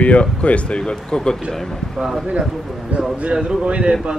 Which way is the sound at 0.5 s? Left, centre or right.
Left.